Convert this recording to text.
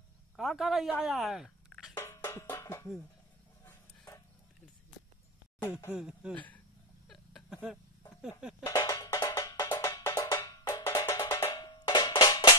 का कर आया है?